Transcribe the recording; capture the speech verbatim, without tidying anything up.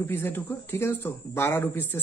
Rupees है to को, ठीक है दोस्तों, बारह रुपीज़ से।